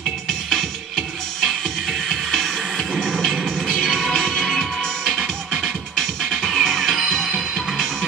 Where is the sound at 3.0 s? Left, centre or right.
Centre.